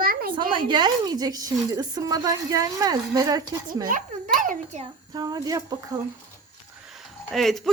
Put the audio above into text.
Sana gelmeyecek şimdi. Isınmadan gelmez. Merak etme. Ben yapacağım. Tamam, hadi yap bakalım. Evet, bu.